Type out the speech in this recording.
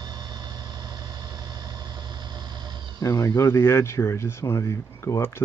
And when I go to the edge here, I just want to go up to